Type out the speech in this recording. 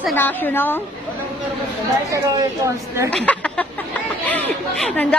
Sa National. Sa roller coaster. Nanda.